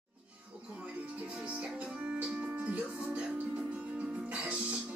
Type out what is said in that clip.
Och komma ut i friska luften. Äsch.